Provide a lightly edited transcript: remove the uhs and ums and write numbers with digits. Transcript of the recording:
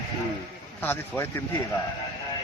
ถ้าที่สวยเต็มที่ก็